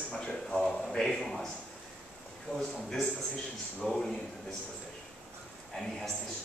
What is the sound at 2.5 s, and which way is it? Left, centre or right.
Speech, left.